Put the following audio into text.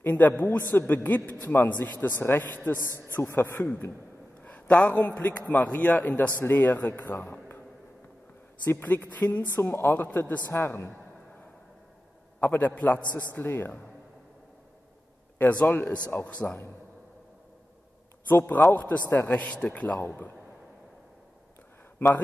In der Buße begibt man sich des Rechtes zu verfügen. Darum blickt Maria in das leere Grab. Sie blickt hin zum Orte des Herrn, aber der Platz ist leer. Er soll es auch sein. So braucht es der rechte Glaube.